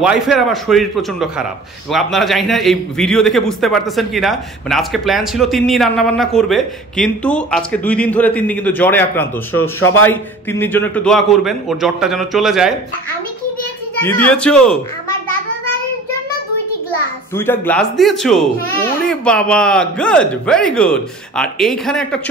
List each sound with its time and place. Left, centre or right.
0.0 s a man's voice: centre
14.0 s a man's voice: centre
17.4 s a man's voice: centre